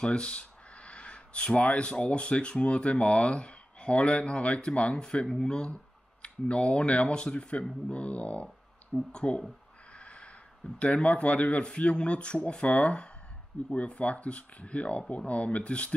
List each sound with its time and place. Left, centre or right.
0.0 s speech: left
9.9 s a sound: left
10.8 s speech: left